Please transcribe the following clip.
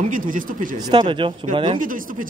넘긴 동시에 스톱해줘야죠. 스톱해줘, 중간에. 넘긴 동시에 스톱해줘.